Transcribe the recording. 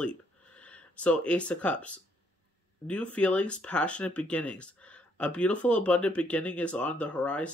So Ace of Cups. New feelings, passionate beginnings. A beautiful, abundant beginning is on the horizon.